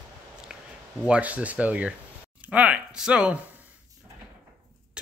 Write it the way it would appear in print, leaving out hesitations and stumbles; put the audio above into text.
Watch this failure. All right, so.